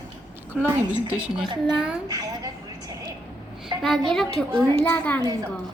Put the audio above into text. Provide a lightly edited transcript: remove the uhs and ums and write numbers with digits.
Climb이 무슨 뜻이니? Climb 막 이렇게 올라가는 거.